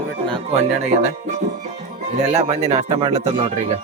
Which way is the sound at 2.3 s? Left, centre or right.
Right.